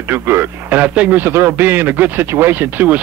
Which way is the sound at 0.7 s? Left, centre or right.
Right.